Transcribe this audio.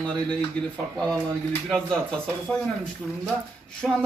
Ile ilgili, farklı alanlarla ilgili biraz daha tasarrufa yönelmiş durumda. Şu anda.